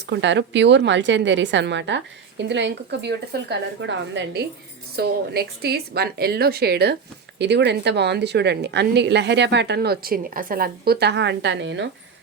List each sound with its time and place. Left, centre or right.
0.0 s a woman's voice: right